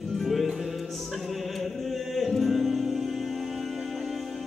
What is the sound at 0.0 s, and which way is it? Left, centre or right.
Music, centre.